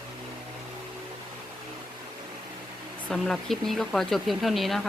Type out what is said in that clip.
สำหรับคลิปนี้ก็ขอจบเพียงเท่านี้นะคะ